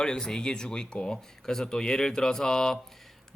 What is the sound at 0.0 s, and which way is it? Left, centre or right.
A man's voice, centre.